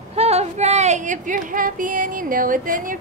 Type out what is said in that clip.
All right, if you're happy and you know it, then you're